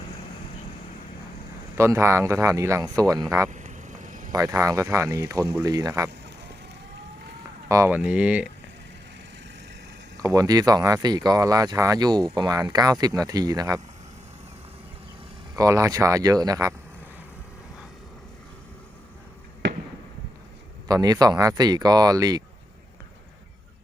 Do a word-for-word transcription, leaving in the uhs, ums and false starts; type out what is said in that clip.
ต้นทางสถานีหลังสวนครับ ปลายทางสถานีธนบุรีนะครับ ก็วันนี้ ขบวนที่สองห้าสี่ก็ล่าช้าอยู่ประมาณเก้าสิบนาทีนะครับ ก็ล่าช้าเยอะนะครับ ตอนนี้สองห้าสี่ก็หลีก